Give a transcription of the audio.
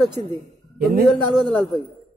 వచ్చింది 9440.